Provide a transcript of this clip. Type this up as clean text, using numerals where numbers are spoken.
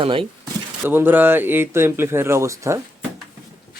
নাই। তো বন্ধুরা, এই তো এমপ্লিফায়ারের অবস্থা।